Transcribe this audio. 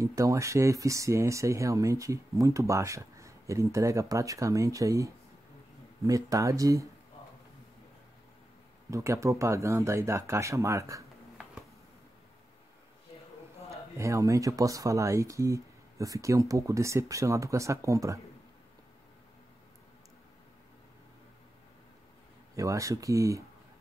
Então achei a eficiência aí realmente muito baixa. Ele entrega praticamente aí metade do que a propaganda aí da caixa marca. Realmente eu posso falar aí que eu fiquei um pouco decepcionado com essa compra. Eu acho que